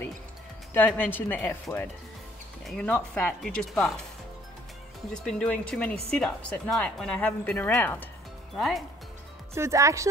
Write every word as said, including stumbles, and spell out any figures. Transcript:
Don't mention the F word. Yeah, you're not fat, you're just buff. You've just been doing too many sit-ups at night when I haven't been around, right? So it's actually